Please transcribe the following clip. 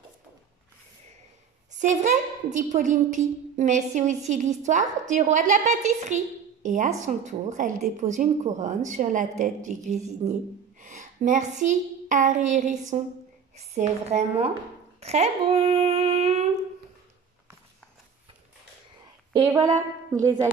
C'est vrai, dit Pauline Pie, mais c'est aussi l'histoire du roi de la pâtisserie. Et à son tour, elle dépose une couronne sur la tête du cuisinier. Merci, Harry Hérisson. C'est vraiment très bon. Et voilà, les amis.